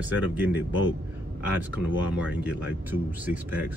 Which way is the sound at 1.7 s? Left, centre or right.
Centre.